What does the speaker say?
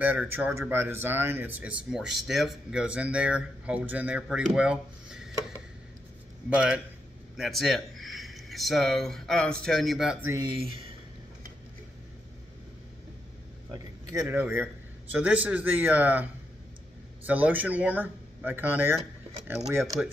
Better charger by design. It's more stiff, goes in there, holds in there pretty well. But that's it. So I was telling you about the, if I can get it over here. So this is the Lotion Warmer by Conair, and we have put